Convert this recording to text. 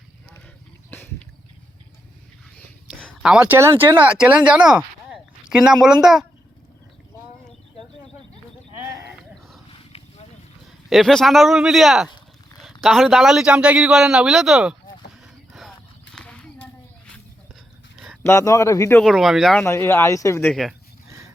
আমার চ্যানেল চেনো? চ্যানেল জানো? কি নাম বলুন তো? FS Anarul media. কাহরি দালালি চামচাগিরি করেন না, বুঝলে তো? দাদা, তোমাকে একটা ভিডিও করবো আমি, জানো না, এই আইএসএফ দেখে।